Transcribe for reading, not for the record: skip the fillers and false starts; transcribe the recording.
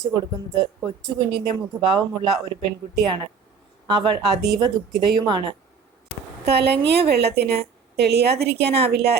കൊടുക്കുന്നത് കൊച്ചുകുഞ്ഞിന്റെ മുഖഭാവമുള്ള ഒരു പെൺകുട്ടിയാണ്. അവൾ അതീവ ദുഃഖിതയുമാണ്. കലങ്ങിയ വെള്ളത്തിന് തെളിയാതിരിക്കാനാവില്ല.